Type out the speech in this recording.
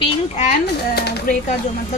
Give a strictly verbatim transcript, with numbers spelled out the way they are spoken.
Pink and grey का जो मतलब।